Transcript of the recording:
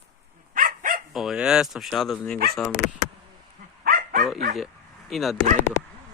O, jest, tam siada do niego sam już. O, idzie. I nad niego.